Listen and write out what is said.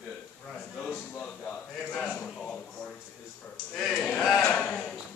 Good. Right. To those who love God, to those who are called according to his purpose. Amen.